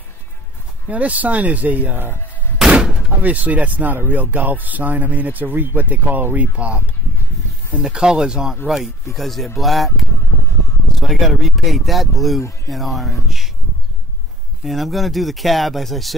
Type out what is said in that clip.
You know, this sign is a, obviously that's not a real golf sign. I mean, it's a what they call a repop. And the colors aren't right because they're black. So I got to repaint that blue and orange. And I'm going to do the cab, as I said.